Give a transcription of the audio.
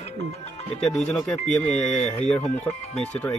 এতিয়া দুইজনকে PM হেৰিয়াৰ সন্মুখত মেজিষ্ট্ৰেটৰ।